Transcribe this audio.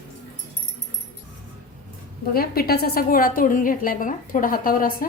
बघा, पिठाचा असा गोळा तोडून घेतलाय बघा, थोडा हातावर असं.